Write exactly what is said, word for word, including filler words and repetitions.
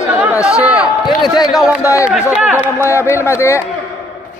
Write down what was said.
Zərbəsi Elitey Qalandayev epizodu tamamlaya bilmədi.